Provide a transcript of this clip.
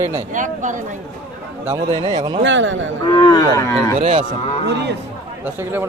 নাই। একবারে নাই। দামও দেয় নাই এখনো? না না না না। কি বলেন, ধরে আছেন। দর্শক।